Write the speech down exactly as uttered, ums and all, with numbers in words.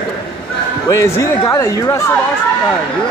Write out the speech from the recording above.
Wait, is he the guy that you wrestled last? Uh, you